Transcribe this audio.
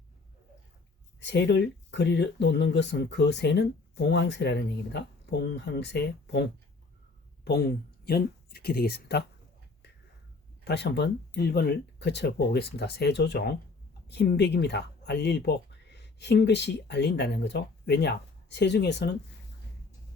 새를 그려 놓는 것은 그 새는 봉황새라는 얘기입니다. 봉황새, 봉, 봉연 이렇게 되겠습니다. 다시 한번 1번을 거쳐 보겠습니다. 새조종 흰백입니다. 알릴복, 흰 것이 알린다는 거죠. 왜냐? 새 중에서는